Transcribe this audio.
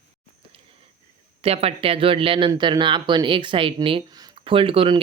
त्या पट्ट्या जोडल्यानंतर आपण एक साईडने फोल्ड करून.